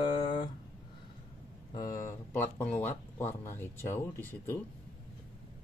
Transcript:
Plat penguat warna hijau di situ.